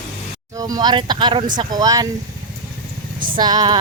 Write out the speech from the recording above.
So moari ta karon sa kuan sa.